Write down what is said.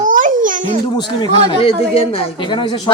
হিন্দু মুসলিম এখানে নাই। এদিকে নাই। এখানে হচ্ছে।